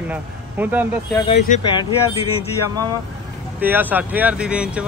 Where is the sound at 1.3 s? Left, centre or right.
Left.